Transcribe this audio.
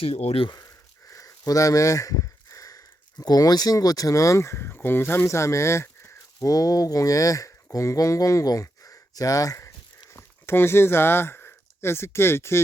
756. 그 다음에 공원신고처는 033-550-0000. 자, 통신사 SK,